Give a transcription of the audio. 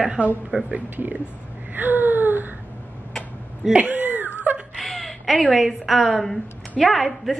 How perfect he is. Anyways, yeah, this